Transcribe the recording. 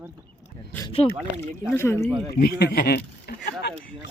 என்ன சொல்லுது?